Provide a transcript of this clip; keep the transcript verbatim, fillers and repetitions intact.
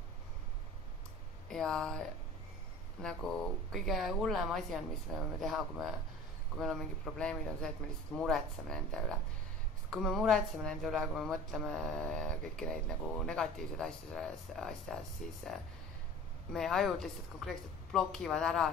Ja nagu kõige hullem asi on, mis me võime teha, kui me, kui meil on mingid probleemid, on see, et me lihtsalt muretseme nende üle. Sest kui me muretseme nende üle, kui me mõtleme kõiki neid nagu negatiivseid asju selles asjas, siis meie ajud lihtsalt konkreetselt blokivad ära.